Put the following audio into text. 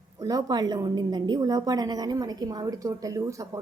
ఉలవపాడులో ఉండిందండి. ఉలవపాడు అనగానే మనకి మామిడి తోటలు, సపోటా.